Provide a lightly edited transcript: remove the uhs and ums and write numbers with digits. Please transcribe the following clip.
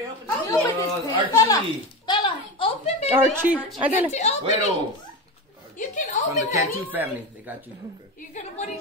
Open. Archie. Bella, open, baby. Archie. Ándale. Güero. You can open From the Cantu family. They got you. You're gonna, what are you